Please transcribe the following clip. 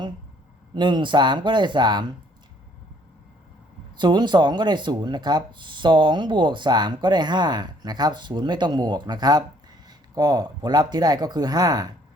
1 3 ก็ได้ 3 0 2 ก็ได้ 0 นะครับ2บวก3ก็ได้ 5 นะครับ 0 ไม่ต้องบวกนะครับ ก็ผลลัพธ์ที่ได้ก็คือ 5